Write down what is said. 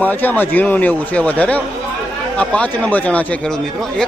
માલ છે, આમાં ઝીણું ને એવું છે વધારે. આ 5 નંબર ચણા છે ખેડૂત મિત્રો.